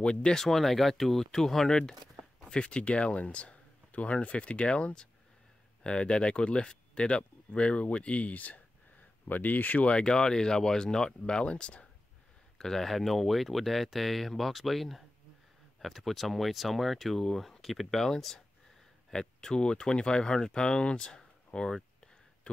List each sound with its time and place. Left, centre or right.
0.0 s speech: centre
2.5 s speech: left
9.8 s speech: centre
12.5 s speech: centre
21.5 s a sound: centre